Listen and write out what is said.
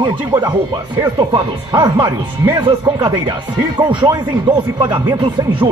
De guarda-roupas, estofados, armários, mesas com cadeiras e colchões em 12 pagamentos sem juros.